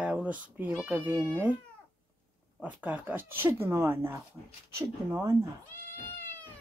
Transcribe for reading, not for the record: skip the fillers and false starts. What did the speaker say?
Wilo spî weke vê mir. Ev kaka ez çi dime wan naxwin. Çi dime wan naxwin.